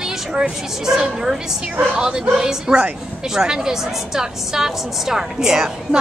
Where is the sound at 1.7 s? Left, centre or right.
Right.